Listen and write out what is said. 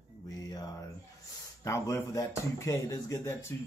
We are now going for that 2K. Let's get that 2K.